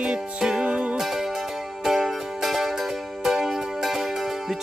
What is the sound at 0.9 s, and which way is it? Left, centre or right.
Music, centre.